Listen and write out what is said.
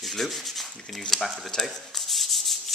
Your glue, you can use the back of the tape.